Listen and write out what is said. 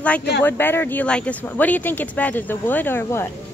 Like the wood better? Or do you like this one? What do you think it's better, the wood or what?